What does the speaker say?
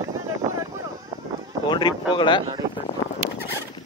Boundary போகலை.